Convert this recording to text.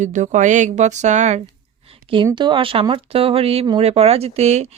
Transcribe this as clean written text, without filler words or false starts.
যুদ্ধ কয়েক বৎসর, কিন্তু অসামর্থ্য হরি মুড়ে পরাজিতে।